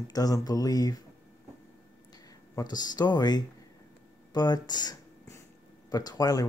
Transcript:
Doesn't believe about the story, but Twilight.